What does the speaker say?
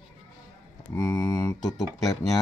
Tutup klepnya.